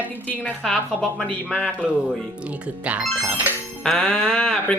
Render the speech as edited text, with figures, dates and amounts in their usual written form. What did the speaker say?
จริงๆนะครับเขาบล็อกมาดีมากเลย นี่คือการ์ดครับ เป็น